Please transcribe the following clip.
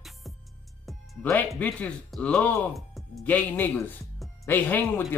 Black bitches love gay niggas. They hang with them.